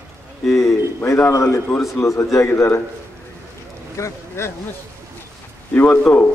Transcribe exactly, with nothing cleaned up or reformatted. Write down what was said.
ಈ ಮೈದಾನದಲ್ಲಿ ತೋರಿಸಲು ಸಜ್ಜಾಗಿದ್ದಾರೆ. ಇವತ್ತು.